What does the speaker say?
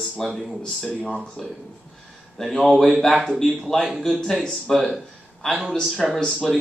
Blending with a city enclave. Then you all wave back to be polite and good taste, but I notice tremors splitting.